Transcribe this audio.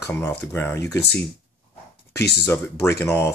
Coming off the ground. You can see pieces of it breaking off.